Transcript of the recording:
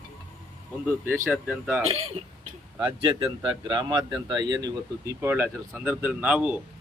ಒಂದು ದೇಶಾದ್ಯಂತ, ರಾಜ್ಯಾದ್ಯಂತ, ಗ್ರಾಮಾದ್ಯಂತ ಏನು ಇವತ್ತು ದೀಪಾವಳಿ ಆಚರಣೆ ಸಂದರ್ಭದಲ್ಲಿ ನಾವು.